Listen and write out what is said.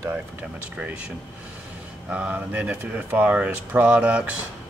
Die for demonstration. And then as far as products,